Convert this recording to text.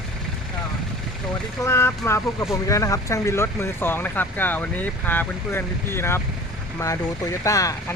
สวัสดีครับมาพบกับผมอีกแล้วนะครับ ช่างบินรถมือสองนะครับก็วันนี้พาเพื่อนๆพี่ๆนะครับ มาดูโตโยต้าคัน